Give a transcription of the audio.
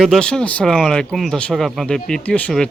প্রিয় দর্শক, আসসালামু আলাইকুম। দর্শক, আপনাদের প্রীতি ও শুভেচ্ছা।